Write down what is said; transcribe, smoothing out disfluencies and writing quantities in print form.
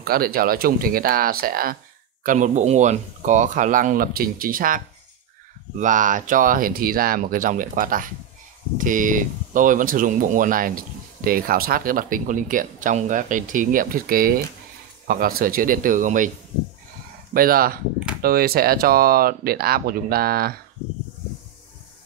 Các điện trở nói chung thì người ta sẽ cần một bộ nguồn có khả năng lập trình chính xác và cho hiển thị ra một cái dòng điện quá tải. Thì tôi vẫn sử dụng bộ nguồn này để khảo sát các đặc tính của linh kiện trong các cái thí nghiệm thiết kế hoặc là sửa chữa điện tử của mình. Bây giờ tôi sẽ cho điện áp của chúng ta.